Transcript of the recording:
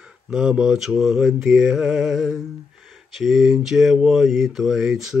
那么春天，请借我一对翅。